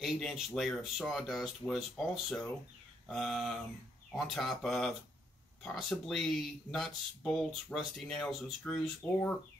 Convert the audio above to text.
8-inch layer of sawdust was also on top of possibly nuts, bolts, rusty nails, and screws, or